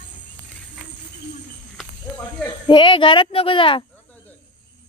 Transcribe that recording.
हे घरात नको जा.